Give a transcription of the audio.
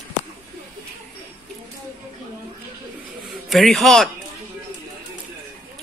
Very hot.